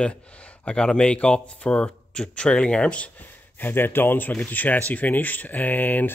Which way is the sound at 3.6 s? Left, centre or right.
Left.